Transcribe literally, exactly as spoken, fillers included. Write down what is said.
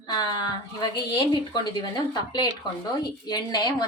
ಇವಾಗ ಏನು ಇಟ್ಕೊಂಡಿದ್ದೀವಿ ಅಂದರೆ, ಒಂದು ತಪ್ಪಲೆ ಇಟ್ಕೊಂಡು ಎಣ್ಣೆ.